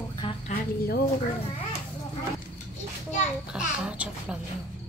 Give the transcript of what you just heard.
Cá cá đi lô. Cá cá chấp lòng.